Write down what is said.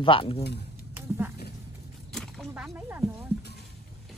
Vạn cơ. Hơn vạn. Ông bán mấy lần rồi?